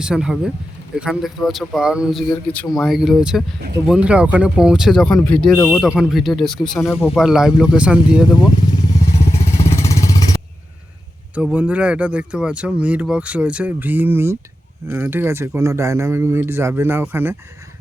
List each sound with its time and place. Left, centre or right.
0.0 s speech: centre
8.3 s speech: centre
9.6 s vehicle: centre
11.3 s speech: centre